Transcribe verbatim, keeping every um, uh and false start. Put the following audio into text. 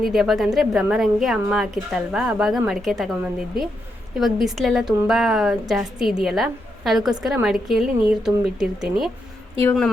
ಇದು ಯಾವಾಗಂದರೆ ಭ್ರಮರಂಗೆ ಅಮ್ಮ ಹಾಕಿತ್ತಲ್ವ, ಆವಾಗ ಮಡಿಕೆ ತಗೊಂಬಂದಿದ್ವಿ. ಇವಾಗ ಬಿಸಿಲೆಲ್ಲ ತುಂಬ ಜಾಸ್ತಿ ಇದೆಯಲ್ಲ, ಅದಕ್ಕೋಸ್ಕರ ಮಡಿಕೆಯಲ್ಲಿ ನೀರು ತುಂಬಿಟ್ಟಿರ್ತೀನಿ. ಇವಾಗ ನಮ್ಮ.